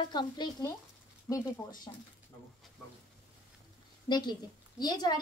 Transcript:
Completely BP portion देख लीजिए, ये जा।